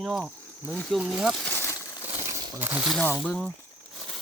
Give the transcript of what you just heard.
พี่น้องเบิ้งจุ่มนี่ครับ เปิดให้พี่น้องเบิ้ง